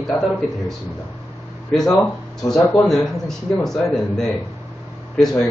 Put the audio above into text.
까다롭게 되어 있습니다. 그래서 저작권을 항상 신경을 써야 되는데, 그래서 저희가